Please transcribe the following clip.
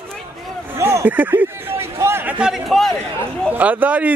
Yo, I thought he caught it. I thought he